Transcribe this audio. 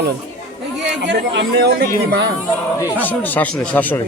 শাশুড়ি শাশুড়ি।